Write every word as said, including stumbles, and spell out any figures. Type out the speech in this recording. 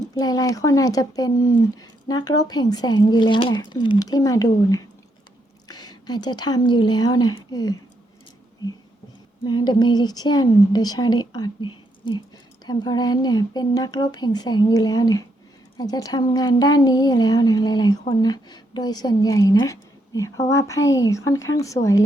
หลายๆ คนอาจจะเป็น นักรบแห่งแสงอยู่แล้วแหละ อืม ที่มาดูนะ อาจจะทำอยู่แล้วนะ เออ นะ The Magician The Chariot นี่นี่ Temperance เนี่ย เป็นนักรบแห่งแสงอยู่แล้วเนี่ย อาจจะทำงานด้านนี้อยู่แล้วนะ หลาย ๆ คนนะ โดยส่วนใหญ่นะ เนี่ย เพราะว่าไพ่ค่อนข้างสวย